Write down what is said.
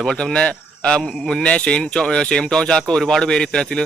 അതുപോലെ തന്നെ മുന്നേ ഷൈൻ ടോം ചാക്കോ ഒരുപാട് പേര് ഇത്തരത്തിൽ.